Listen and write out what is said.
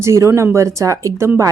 0 नंबरचा एकदम.